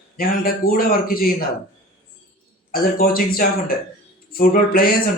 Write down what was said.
ഞങ്ങളുടെ കൂടെ വർക്ക് ചെയ്യുന്നവർ. അതിൽ കോച്ചിങ് സ്റ്റാഫുണ്ട്, ഫുട്ബോൾ പ്ലെയേഴ്സ് ഉണ്ട്.